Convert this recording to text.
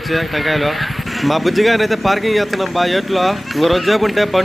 టెంకాయలు. మా బుజ్జిగాని అయితే పార్కింగ్ చేస్తున్నాం బా ఏట్లో. ఇంకో రోజు సేపు ఉంటే.